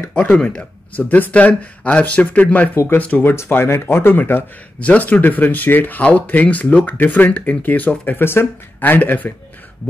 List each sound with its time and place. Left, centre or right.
0.1 s speech: centre
2.7 s speech: left
3.0 s speech: left
3.3 s speech: left